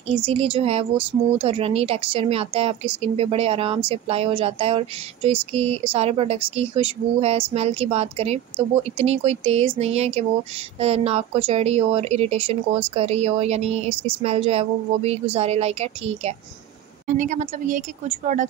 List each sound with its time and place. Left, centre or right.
0.1 s a woman's voice: right